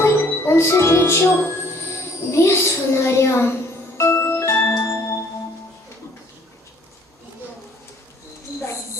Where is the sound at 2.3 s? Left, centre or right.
Left.